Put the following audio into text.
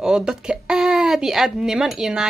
Oo dadka aad iyo aad niman iyo naag.